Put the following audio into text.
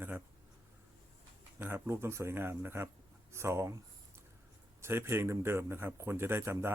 นะครับ รูปต้องสวยงามนะครับสอง ใช้เพลงเดิมๆนะครับ คนจะได้จำได้